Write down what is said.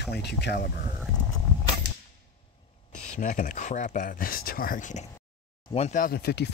22 caliber. Smacking the crap out of this target. 1,054.